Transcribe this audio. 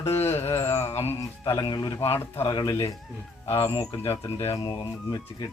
സ്ഥലങ്ങളിൽ ഒരുപാട് തറകളിൽ ആ മൂക്കൻ ചാത്തന്റെ മുഖം വെച്ച്.